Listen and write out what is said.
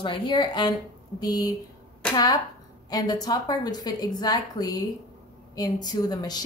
Right here, and the cap and the top part would fit exactly into the machine.